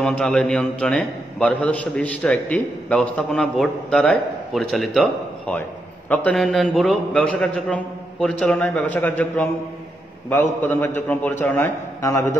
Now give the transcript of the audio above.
মন্ত্রণালয়ের নিয়ন্ত্রণে 12 সদস্য বিশিষ্ট একটি ব্যবস্থাপনা বোর্ড দ্বারাই পরিচালিত হয়। রপ্তানি উন্নয়ন ব্যুরো ব্যবসা কার্যক্রম পরিচালনায়, ব্যবসা কার্যক্রম বা উৎপাদন কার্যক্রম পরিচালনায় নানাবিধ।